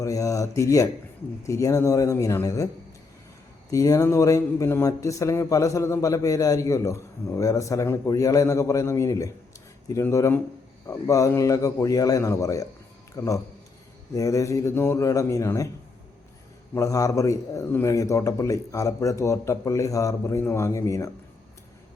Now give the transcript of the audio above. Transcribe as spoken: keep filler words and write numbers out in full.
പറയുക, തിരിയാൻ തിരിയാൻ എന്ന് പറയുന്ന മീനാണിത്. തിരിയാനെന്ന് പറയും. പിന്നെ മറ്റ് സ്ഥലങ്ങളിൽ പല സ്ഥലത്തും പല പേരായിരിക്കുമല്ലോ. വേറെ സ്ഥലങ്ങളിൽ കൊഴിയാള എന്നൊക്കെ പറയുന്ന മീനില്ലേ, തിരുവനന്തപുരം ഭാഗങ്ങളിലൊക്കെ കൊഴിയാള എന്നാണ് പറയുക. കണ്ടോ, ഇത് ഏകദേശം ഇരുന്നൂറ് രൂപയുടെ മീനാണേ. നമ്മൾ ഹാർബറിൽ നിന്ന് മേടിയ, തോട്ടപ്പള്ളി, ആലപ്പുഴ തോട്ടപ്പള്ളി ഹാർബറിൽ നിന്ന് വാങ്ങിയ മീനാണ്.